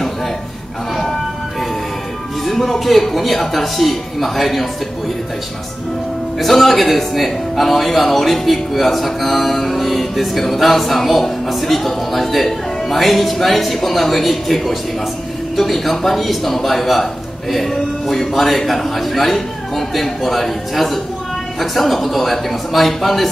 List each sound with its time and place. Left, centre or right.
0.9 s music: centre
2.4 s a man's voice: centre
6.4 s a man's voice: centre